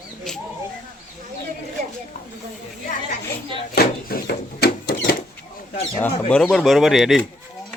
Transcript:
હા, બરોબર બરોબર, રેડી.